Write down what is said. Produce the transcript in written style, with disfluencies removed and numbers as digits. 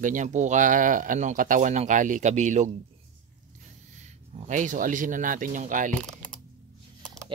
Ganyan po ka anong katawan ng kali, kabilog. Okay, so alisin na natin yung kali.